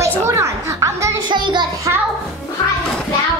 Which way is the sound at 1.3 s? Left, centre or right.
Right.